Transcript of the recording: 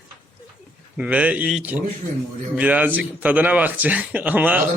Ve ilk Konuşmuyor mu oraya? birazcık tadına bakacak ama.